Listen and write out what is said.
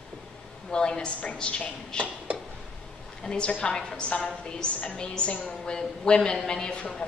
Willingness brings change. And these are coming from some of these amazing women, many of whom have